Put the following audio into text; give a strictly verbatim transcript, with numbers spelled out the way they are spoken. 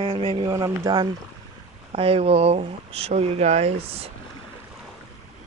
And maybe when I'm done, I will show you guys.